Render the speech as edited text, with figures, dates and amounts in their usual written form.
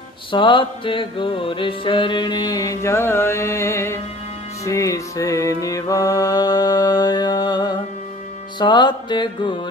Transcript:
सतगुर शरणी जाए शीस निवाया। सतगुर।